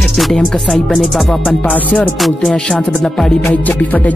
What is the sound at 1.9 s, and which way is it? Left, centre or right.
Speech, left.